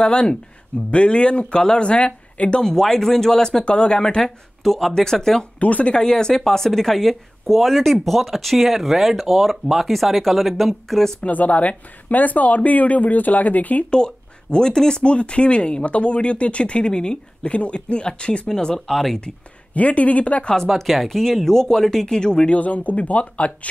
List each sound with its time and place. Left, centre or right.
0.0 s speech: left
2.6 s speech: centre
3.6 s speech: left
4.6 s speech: centre
5.6 s speech: left
5.9 s speech: centre
11.2 s speech: left
13.8 s speech: left
18.5 s speech: centre
19.7 s speech: left
20.7 s speech: centre
22.5 s speech: left